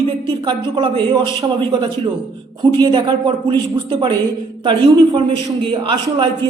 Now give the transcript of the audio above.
ব্যক্তির কার্যকলাপে অস্বাভাবিকতা ছিল। খুঁটিয়ে দেখার পর পুলিশ বুঝতে পারে তার ইউনিফর্মের সঙ্গে আসল আইপিএস।